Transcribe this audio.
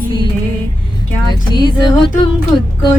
है क्या चीज हो तुम खुद को.